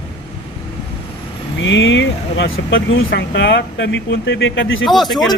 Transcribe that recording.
मी शपथ घेऊन सांगतात का मी कोणतंही बेकायदेशीर कृत्य केलं.